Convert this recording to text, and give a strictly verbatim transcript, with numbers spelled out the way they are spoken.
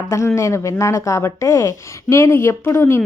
ప్రార్థనలు నేను విన్నాను కాబట్టే నేను ఎప్పుడూ నీ.